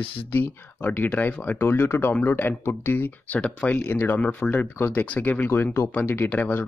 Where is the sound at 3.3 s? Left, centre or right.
Left.